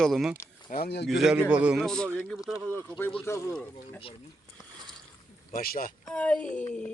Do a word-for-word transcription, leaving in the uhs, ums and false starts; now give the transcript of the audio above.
Alımı. Güzel bir balığımız. Yenge bu tarafa doğru, kafayı bu tarafa doğru. Başla. Ay.